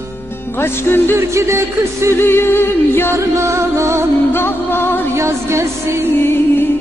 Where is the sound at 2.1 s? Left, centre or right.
Left.